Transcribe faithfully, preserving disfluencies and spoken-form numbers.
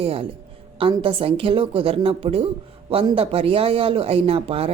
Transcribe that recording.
చేయాలి. అంత సంఖ్యలో కుదరనప్పుడు వంద పర్యాయాలు అయినా పారాయణ.